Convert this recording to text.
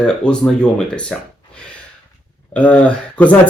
Ознайомитися. Козацька.